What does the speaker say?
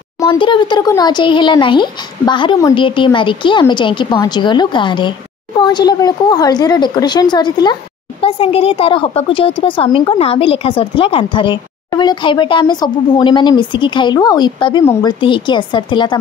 ମନ୍ଦିର ଭିତରକୁ ନ ଯାଇ ହେଲା ନାହିଁ, ବାହାରୁ ମୁଣ୍ଡିଆଟିଏ ମାରିକି ଆମେ ଯାଇକି ପହଞ୍ଚିଗଲୁ ଗାଁରେ। ପହଞ୍ଚିଲା ବେଳକୁ ହଳଦୀର ଡେକୋରେସନ୍ ସରିଥିଲା। ଇପା ସାଙ୍ଗରେ ତାର ହବାକୁ ଯାଉଥିବା ସ୍ୱାମୀଙ୍କ ନାଁ ବି ଲେଖା ସରିଥିଲା କାନ୍ଥରେ। ବେଳେ ଖାଇବାଟା ଆମେ ସବୁ ଭଉଣୀମାନେ ମିଶିକି ଖାଇଲୁ ଆଉ ଇପା ବି ମଙ୍ଗୁଳତି ହେଇକି ଆସିସାରିଥିଲା ତା।